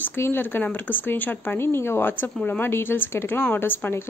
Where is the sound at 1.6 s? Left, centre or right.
Left.